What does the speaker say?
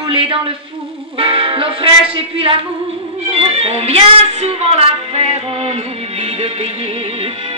Dans le four, l'eau fraîche et puis l'amour font bien souvent l'affaire, on oublie de payer.